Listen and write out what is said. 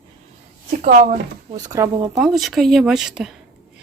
Цікаве. Ось крабова паличка є, бачите?